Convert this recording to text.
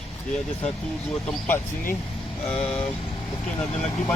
Dia ada satu dua tempat sini. Mungkin ada lagi.